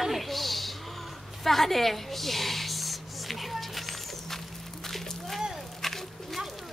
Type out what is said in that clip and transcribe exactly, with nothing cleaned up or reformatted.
Vanish. Vanish. Yes. Sledges.